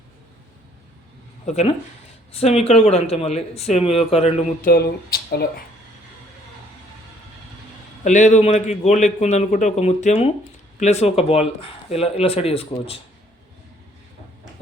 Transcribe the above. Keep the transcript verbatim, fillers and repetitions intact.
ఓకేనా? సేమ్ ఇక్కడ కూడా అంతే, మళ్ళీ సేమ్ ఒక రెండు ముత్యాలు అలా. లేదు మనకి గోల్డ్ ఎక్కువ ఉంది అనుకుంటే ఒక ముత్యము ప్లస్ ఒక బాల్ ఇలా ఇలా సెట్ చేసుకోవచ్చు.